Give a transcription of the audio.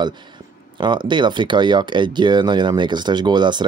A dél-afrikaiak egy nagyon emlékezetes góllal.